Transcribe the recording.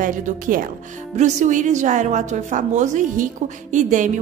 Velho do que ela. Bruce Willis já era um ator famoso e rico e Demi